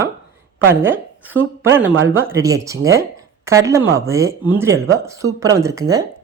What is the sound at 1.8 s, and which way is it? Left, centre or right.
Speech, right.